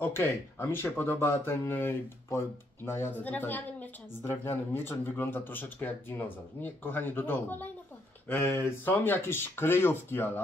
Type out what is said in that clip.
Okej, a mi się podoba ten, najadę Z drewnianym mieczem. Z drewnianym mieczem, wygląda troszeczkę jak dinozaur. Nie, kochanie, do dołu. Kolejne pułapki. Są jakieś kryjówki, Ala.